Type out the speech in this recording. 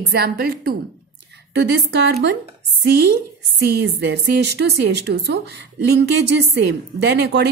Example 2. To this carbon, C, C is there, CH2, CH2. So linkage is same. Then according